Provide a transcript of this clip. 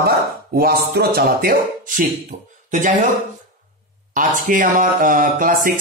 আবার অস্ত্র চালাতেও শিখতো। তো যাই হোক, আজকে আমার ক্লাস 6।